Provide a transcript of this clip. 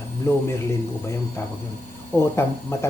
Blue Merlin po ba yung tawag yun? O.